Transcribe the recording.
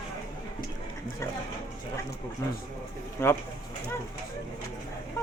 Sarap ng prutas. Sarap.